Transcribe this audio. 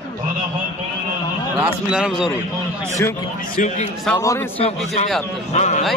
Rasmlarim zo'r. Syomka, syomka ketyapti.